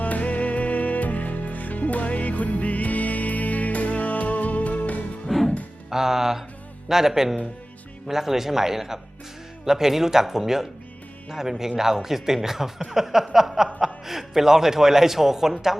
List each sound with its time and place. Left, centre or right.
0.0 s music: left
5.9 s music: centre
6.8 s speech: centre